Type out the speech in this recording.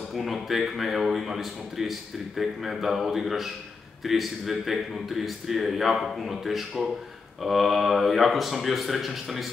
Puno tekme, evo, imali smo 33 tekme, da odigraš 32 tekme u 33 je jako puno teško. Jako sam bio srećan što nisam